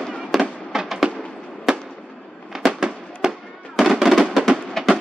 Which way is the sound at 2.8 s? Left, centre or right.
Centre.